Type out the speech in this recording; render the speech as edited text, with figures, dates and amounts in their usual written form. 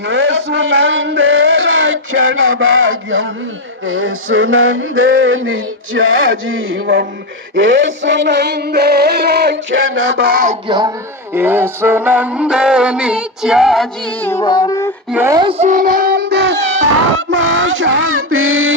యేసునందే రక్షణ భాగ్యం, యేసునందే నిత్య జీవం, యేసునందే రక్షణ భాగ్యం, యేసునందే నిత్య జీవం, యేసునందే ఆత్మశాంతి.